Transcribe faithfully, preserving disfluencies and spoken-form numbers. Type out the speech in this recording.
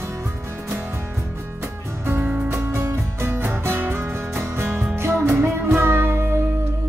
Kom med mig.